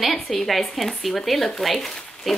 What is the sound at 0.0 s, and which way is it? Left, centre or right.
Speech, centre.